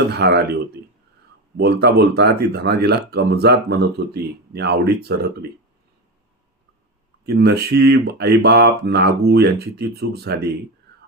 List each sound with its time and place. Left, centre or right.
0.1 s speech: right
1.5 s speech: right
7.3 s speech: right